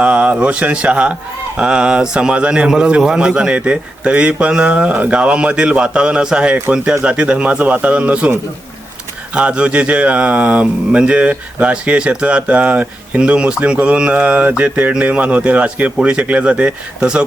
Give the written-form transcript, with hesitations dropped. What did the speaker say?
रोशन शहा समाजाने, मुस्लिम समाजाने येते, तरी पण गावामधील वातावरण असं आहे, कोणत्या जाती धर्माचं वातावरण नसून आज रोजी जे म्हणजे राजकीय क्षेत्रात हिंदू मुस्लिम करून जे तेढ निर्माण होते, राजकीय पोळी शेकल्या जाते, तसं.